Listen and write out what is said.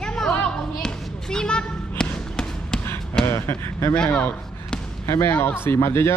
สี่หมัด เออ ให้แม่งออก ให้แม่งออกสี่หมัดเยอะๆ